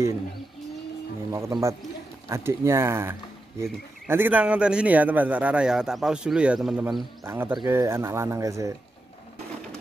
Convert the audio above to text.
Ini mau ke tempat adiknya. Gitu. Nanti kita ngonten sini ya tempat Mbak Rara ya. Tak pause dulu ya teman-teman. Tak ngeter ke anak lanang guys.